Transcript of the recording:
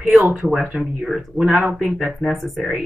Appeal to Western viewers, when I don't think that's necessary.